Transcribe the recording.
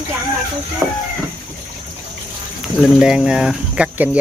Linh đang cắt chanh.